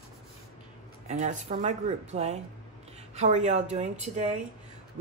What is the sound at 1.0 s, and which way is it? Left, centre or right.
Speech, right.